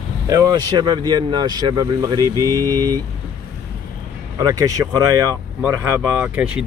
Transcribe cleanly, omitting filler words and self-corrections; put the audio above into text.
ايوا الشباب ديالنا، الشباب المغربي، راه كاين شي قرايه مرحبا، كاين شي.